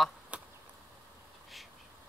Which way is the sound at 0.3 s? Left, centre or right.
Centre.